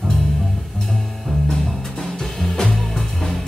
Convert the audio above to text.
(no speech)